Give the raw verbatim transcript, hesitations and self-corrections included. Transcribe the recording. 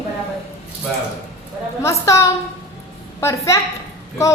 બરાબર. બરાબર. મસ્ત, પરફેક્ટ.